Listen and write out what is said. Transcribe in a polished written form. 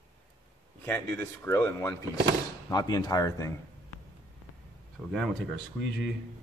You can't do this grill in one piece, not the entire thing. So again, we'll take our squeegee.